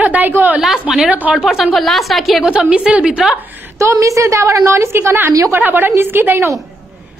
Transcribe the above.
दाईको लास भनेर थर्ड पर्सनको लास राखिएको छ मिसिलभित्र। त्यो मिसिल त्यहाँबाट ननिस्किकन हामी यो कोठाबाट निस्किँदैनौँ।